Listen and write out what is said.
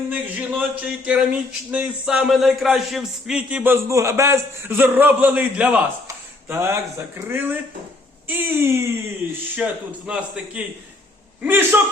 Жіночий керамічний, саме найкращий в світі Безнуга Бест, зроблений для вас. Так, закрили. І ще тут в нас такий мішок.